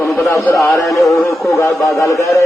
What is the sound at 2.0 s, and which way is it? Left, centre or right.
Speech, left.